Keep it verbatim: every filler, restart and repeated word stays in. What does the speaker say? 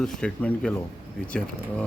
Statement केलो हेचेर.